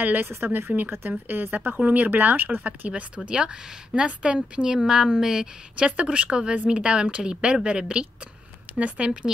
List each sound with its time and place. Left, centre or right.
0.0 s speech: right
3.3 s speech: right
5.8 s speech: right